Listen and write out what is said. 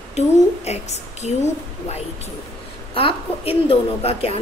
2x cube y cube. आपको इन दोनों का क्या